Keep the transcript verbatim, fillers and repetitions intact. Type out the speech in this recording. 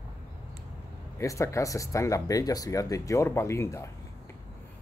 Esta casa está en la bella ciudad de Yorba Linda.